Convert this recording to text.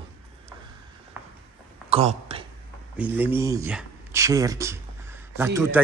Coppe, Mille Miglia, cerchi, la tuta.